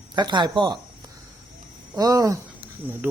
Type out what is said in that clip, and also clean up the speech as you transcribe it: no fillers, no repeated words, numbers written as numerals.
ทักทายพ่อ เออดู